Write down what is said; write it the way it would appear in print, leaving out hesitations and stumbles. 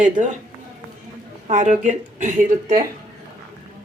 ಇದು ಆರೋಗ್ಯ ಇರುತ್ತೆ.